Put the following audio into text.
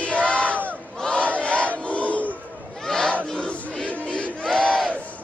Πολέμου για τους φοιτητές!